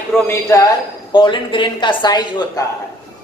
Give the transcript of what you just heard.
Micrometer pollen grain का size होता है।